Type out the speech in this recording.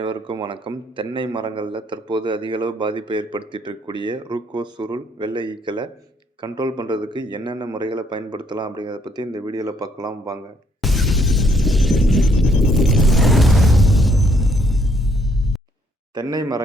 அனைவருக்கும் வணக்கம். தென்னை மரங்களில் தற்போது அதிகளவு பாதிப்பை ஏற்படுத்திட்டு இருக்கக்கூடிய ரூகோஸ் சுருள் வெள்ளை ஈக்களை கண்ட்ரோல் பண்ணுறதுக்கு என்னென்ன முறைகளை பயன்படுத்தலாம் அப்படிங்கிறத பற்றி இந்த வீடியோவில் பார்க்கலாம் வாங்க. தென்னை மரங்கள்.